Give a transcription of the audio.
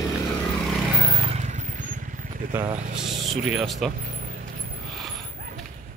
यता सूर्य अस्त।